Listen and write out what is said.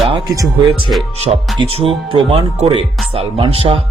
যা কিছু হয়েছে সবকিছু প্রমাণ করে সালমান শাহ।